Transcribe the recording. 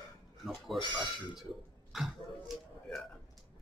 And of course, fashion too. Yeah.